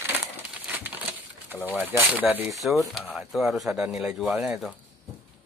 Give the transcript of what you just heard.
Kalau wajah sudah disut, nah itu harus ada nilai jualnya itu.